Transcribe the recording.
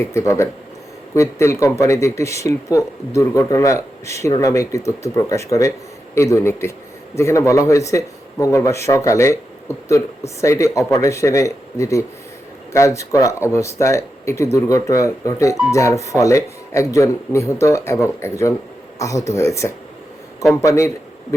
দেখতে পাবেন। কুয়েত তেল কোম্পানিতে একটি শিল্প দুর্ঘটনা শিরোনামে একটি তথ্য প্রকাশ করে এই দৈনিকটি, যেখানে বলা হয়েছে মঙ্গলবার সকালে উত্তর সাইটে অপারেশনে যেটি কাজ করা অবস্থায় একটি দুর্ঘটনা ঘটে, যার ফলে একজন নিহত এবং একজন আহত হয়েছে। কোম্পানির।